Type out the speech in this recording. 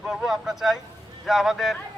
করব। আমরা চাই যে আমাদের।